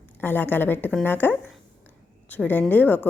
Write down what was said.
అలా కలబెట్టుకున్నాక చూడండి, ఒక